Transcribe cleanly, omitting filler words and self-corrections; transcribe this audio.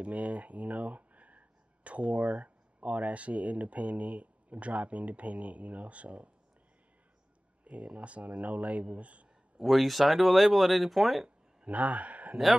Man, you know, tour, all that shit, independent, drop independent, you know, so yeah, not signed to no labels. Were you signed to a label at any point? Nah. Never.